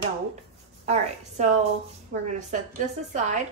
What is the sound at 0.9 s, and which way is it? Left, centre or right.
Speech, centre.